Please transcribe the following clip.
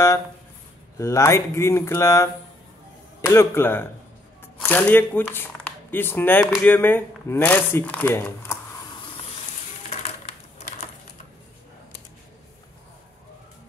Light green colour, yellow colour. चलिए कुछ इस नए वीडियो में नए सीखते हैं।